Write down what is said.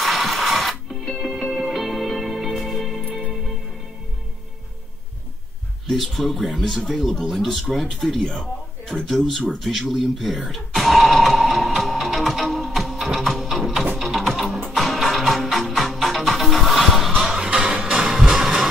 This program is available in described video for those who are visually impaired.